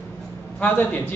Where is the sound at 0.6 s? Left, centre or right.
Left.